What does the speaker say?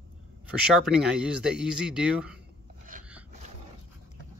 For sharpening, I use the EzzDoo.